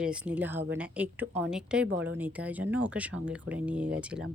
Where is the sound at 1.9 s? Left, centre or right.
Right.